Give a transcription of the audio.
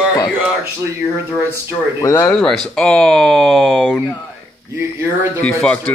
You heard the right story, didn't you? Well, that is right. Oh, You heard the right he fucked it.